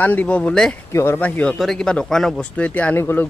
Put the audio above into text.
দিব বোলে কিহৰ বা সিহঁতৰে কিবা দোকানৰ বস্তু এতিয়া আনিবলৈ।